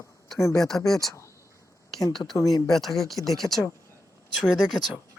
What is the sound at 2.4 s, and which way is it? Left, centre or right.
Speech, left.